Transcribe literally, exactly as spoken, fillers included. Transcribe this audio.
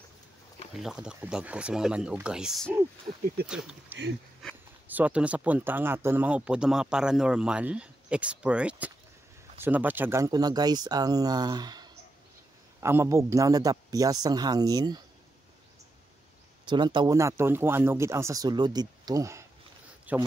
Hala, kadako-dagko sa mga manog, guys. So ato na sa punta ang ato ng mga upod ng mga paranormal expert. So nabatyagan ko na, guys, ang uh, ang mabugnaw na dapyas sang hangin. So lantawon naton kung ano gid ang sa sulod didto. So.